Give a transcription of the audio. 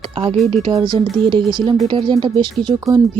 আগেই ডিটারজেন্ট দিয়ে রেখেছিলাম। ডিটারজেন্টটা বেশ কিছুক্ষণ।